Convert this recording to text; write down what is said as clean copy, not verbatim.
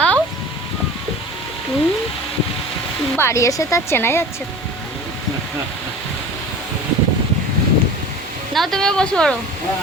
বাড়ি এসে তার চেনাই যাচ্ছে না। তুমি বসে পড়ো।